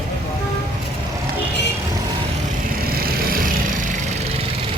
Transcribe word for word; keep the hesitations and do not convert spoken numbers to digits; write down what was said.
(no speech)